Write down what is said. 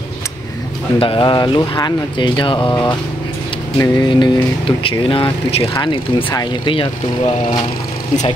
Đỡ lú hán nó chỉ cho nữ tụ chữ nó tụ chữ hán nữ tụ xài thì bây giờ tụ xài.